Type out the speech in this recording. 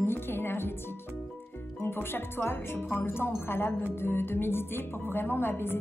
Et énergétique. Donc pour chaque toile, je prends le temps au préalable de méditer pour vraiment m'apaiser.